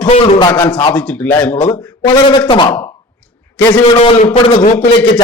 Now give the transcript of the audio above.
Hold ഉണ്ടാക്കാൻ സാധിച്ചിട്ടില്ല എന്നുള്ളത് വളരെ വ്യക്തമാണ്. കെ.സി. വേണുഗോപാൽ ഉൾപ്പെടുന്ന ഗ്രൂപ്പിലേക്ക്.